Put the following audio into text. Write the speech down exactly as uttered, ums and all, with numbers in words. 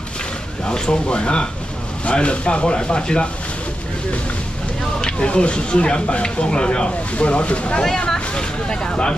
然后爽快哈，来两百块来百七啦，这二十只两百，讲了了，一尾老十块。来。